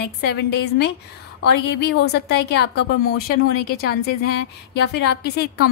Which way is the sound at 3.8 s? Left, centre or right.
Left.